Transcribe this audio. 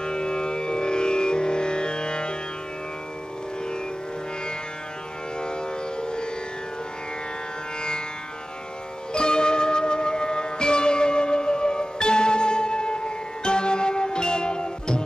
(no speech)